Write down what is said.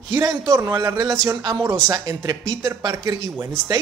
Gira en torno a la relación amorosa entre Peter Parker y Gwen Stacy.